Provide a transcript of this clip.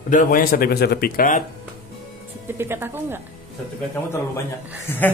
Udah pokoknya sertifikat. Sertifikat aku nggak? Sertifikat kamu terlalu banyak.